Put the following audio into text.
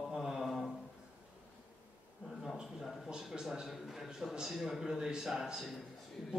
No, scusate, forse questo è il risultato del sindaco è quello dei Salsi.